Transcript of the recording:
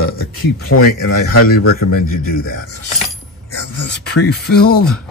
A key point, and I highly recommend you do that. Got this pre-filled.